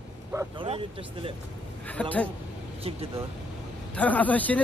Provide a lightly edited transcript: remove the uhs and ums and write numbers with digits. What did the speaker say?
གྲོགས་རེ་བཀྲ་ཤིས་བདེ་ལེགས། ལ་མོ་གཅིག་གི་དོ། ད་ང་ཚོ་ཤེས་ནི།